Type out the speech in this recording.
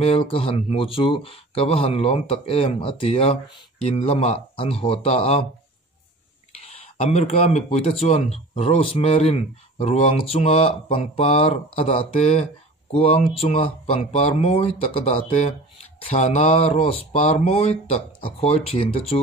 Hmel ka han hmu chu ka va han lawm tak em, a ti a, in lamah an haw ta a. America mipuite chuan Rosemary-in ruang chunga pangpar a dah te, kuang chunga pangpar mawi tak a dah te, thlana rose par mawi tak a khawi thin te chu.